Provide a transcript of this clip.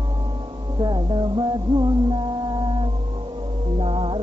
षडमधुना.